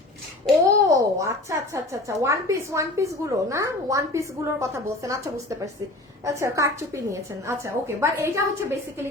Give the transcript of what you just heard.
ও আচ্ছা, one piece গুলো না, ওয়ান পিস গুলোর কথা বলছেন। আচ্ছা, বুঝতে পারছি। আচ্ছা, কারচুপি নিয়েছেন। আচ্ছা, ওকে, বাট এইটা হচ্ছে বেসিক্যালি।